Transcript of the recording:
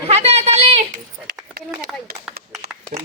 হাতে তালি।